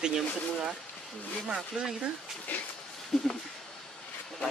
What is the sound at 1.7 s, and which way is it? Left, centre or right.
Speech, right.